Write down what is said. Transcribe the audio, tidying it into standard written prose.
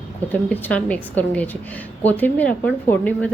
कोथिंबीर छान मिक्स करून घ्यायची. कोथिंबीर आपण फोडणीमध्ये.